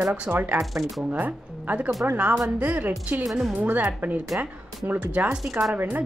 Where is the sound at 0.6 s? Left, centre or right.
Centre.